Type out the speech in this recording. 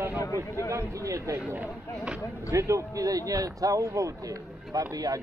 No bo cyganki nie tego. Żydówki nie całował ty, baby Janie.